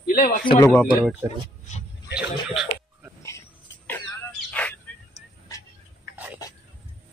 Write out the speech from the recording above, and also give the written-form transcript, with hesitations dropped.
सब लोग वहाँ पर वेट कर रहे हैं। चलो फिर।